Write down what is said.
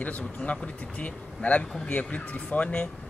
Gereza ubutumwa kuri Titi, narabikubwiye kuri telefone.